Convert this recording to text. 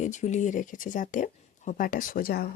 ঝুলিয়ে রেখেছে যাতে হোপাটা সোজা।